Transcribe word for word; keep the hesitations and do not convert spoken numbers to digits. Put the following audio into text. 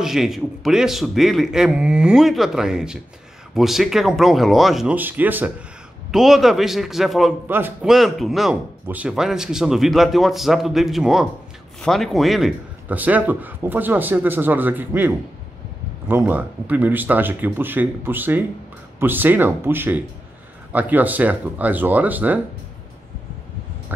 Gente, o preço dele é muito atraente. Você quer comprar um relógio, não se esqueça. Toda vez que você quiser falar, mas quanto? Não. Você vai na descrição do vídeo, lá tem o WhatsApp do David Moore. Fale com ele, tá certo? Vamos fazer o acerto dessas horas aqui comigo? Vamos lá. O primeiro estágio aqui eu puxei, puxei, puxei não, puxei. Aqui eu acerto as horas, né?